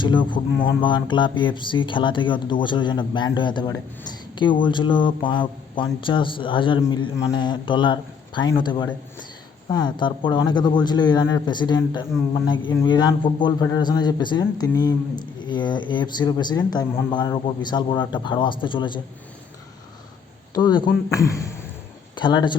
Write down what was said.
Mohun Bagan club AFC খেলা থেকে হয়তো 2 বছরের জন্য ব্যান্ড হয়ে যেতে পারে। কেউ বলছিল 50,000 মানে ডলার ফাইন হতে পারে। হ্যাঁ, তারপরে অনেকে তো বলছিল ইরানের প্রেসিডেন্ট, মানে ইরান ফুটবল ফেডারেশনের যে প্রেসিডেন্ট তিনি AFCরও প্রেসিডেন্ট, তাই মোহনবাগানের ওপর বিশাল বড় একটা ভারও আসতে চলেছে। তো দেখুন, খেলাটা ছিল।